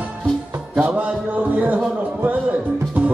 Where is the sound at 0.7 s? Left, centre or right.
Centre.